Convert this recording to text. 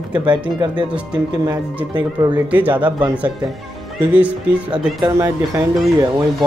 के बैटिंग करती है तो उस टीम के मैच जीतने की प्रोबेबिलिटी ज़्यादा बन सकते हैं, क्योंकि इस पिच अधिकतर मैच डिफेंड हुई है। वहीं।